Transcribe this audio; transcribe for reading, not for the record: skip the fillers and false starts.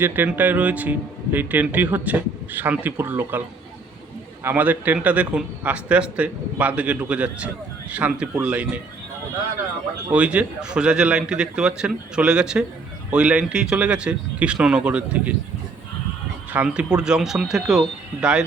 যে ট্রেনটায় রয়েছি এই ট্রেনটি হচ্ছে শান্তিপুর লোকাল। আমাদের ট্রেনটা দেখুন আস্তে আস্তে বাঁদিকে ঢুকে যাচ্ছে শান্তিপুর লাইনে। ওই যে সোজা যে লাইনটি দেখতে পাচ্ছেন চলে গেছে, ওই লাইনটিই চলে গেছে কৃষ্ণনগরের দিকে। শান্তিপুর জংশন থেকেও ডাইরেক্ট।